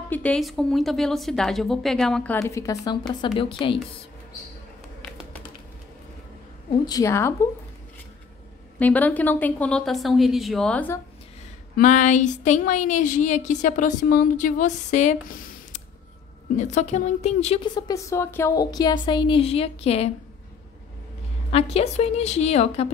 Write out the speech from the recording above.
Rapidez, com muita velocidade. Eu vou pegar uma clarificação para saber o que é isso. O diabo. Lembrando que não tem conotação religiosa, mas tem uma energia aqui se aproximando de você. Só que eu não entendi o que essa pessoa quer ou o que essa energia quer. Aqui é a sua energia, ó.